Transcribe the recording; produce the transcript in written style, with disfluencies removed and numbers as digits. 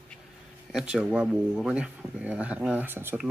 SR Wabo các bác nhé, một cái hãng sản xuất.